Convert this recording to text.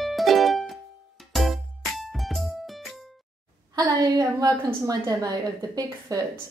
Hello and welcome to my demo of the Bigfoot